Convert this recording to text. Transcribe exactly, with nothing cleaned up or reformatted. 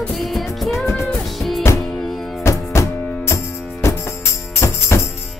Be a killing machine.